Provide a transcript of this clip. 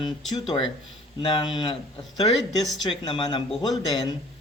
Tutor ng 3rd District naman ng Bohol din.